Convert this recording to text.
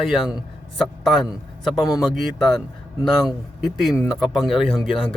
Saktan sa pamamagitan ng itim na kapangyarihang ginagawa.